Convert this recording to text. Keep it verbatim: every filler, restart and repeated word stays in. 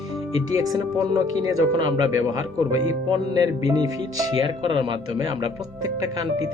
এই ডিএক্সএন পণ্য কিনে যখন আমরা ব্যবহার করব, এই পণ্যের বেনিফিট শেয়ার করার মাধ্যমে আমরা প্রত্যেকটা কান্ট্রিতে।